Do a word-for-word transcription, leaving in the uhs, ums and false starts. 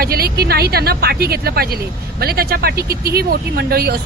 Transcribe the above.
पाहिजे की नाही, त्यांना पाठी घेतलं पाहिजे, भले त्याच्या पाठी कितीही मोठी मंडळी असो.